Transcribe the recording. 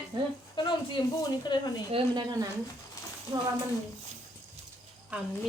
ขนมสีชมพูนี่คือได้เท่านี้ เออมันได้เท่านั้น เพราะว่ามัน อัน